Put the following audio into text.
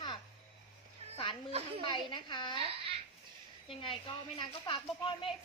สานมือทั้งใบนะคะ ยังไงก็แม่นางก็ฝากพ่อพ่อแม่